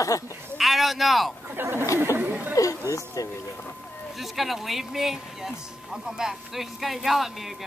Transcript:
I don't know. This Timmy though. Just gonna leave me? Yes. I'll come back. So he's gonna yell at me again.